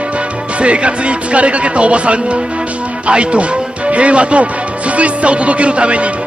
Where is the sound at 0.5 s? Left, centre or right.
Right.